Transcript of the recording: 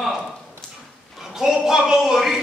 Kako pa govori?